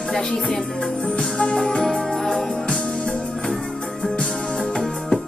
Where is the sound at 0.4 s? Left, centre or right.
Centre.